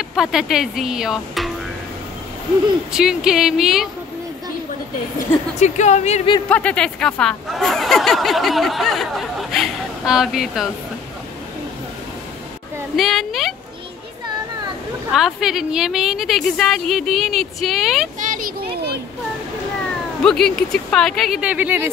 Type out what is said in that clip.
Patates yiyor. Çünkü Emir bir patates kafa. Afiyet olsun. Ne anne? Aferin, yemeğini de güzel yediğin için bugün küçük parka gidebiliriz.